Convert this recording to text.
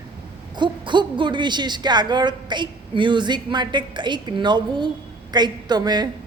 ખૂબ ખૂબ ગુડ વિશીસ કે આગળ કંઈક મ્યુઝિક માટે કંઈક નવું કંઈક તમે.